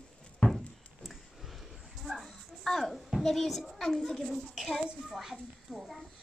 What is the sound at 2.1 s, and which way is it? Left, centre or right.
Dog, centre.